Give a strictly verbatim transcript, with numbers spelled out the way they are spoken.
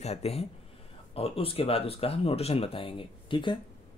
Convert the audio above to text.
कहते हैं और उसके बाद उसका हम नोटेशन बताएंगे, ठीक है।